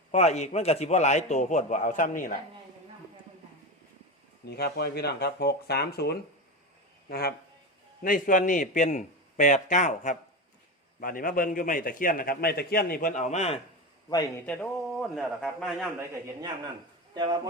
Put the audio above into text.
พ่ออีกมันก็สิบ่หลายตัวโพดบ่เอาซ้ำนี่ล่ะ นี่ครับพ่อพี่น้องครับ630นะครับ ในส่วนนี้เป็น89ครับ บาดนี้มาเบิ่งอยู่ไม้ตะเคียนนะครับไม้ตะเคียนนี่เพิ่นเอามาไว้นี่แต่โดนแล้วล่ะครับ มาย่ามใดก็เห็นย่ามนั่นแต่ว่าบ่